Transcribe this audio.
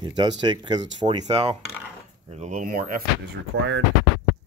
It does take, because it's 40 thou, there's a little more effort is required.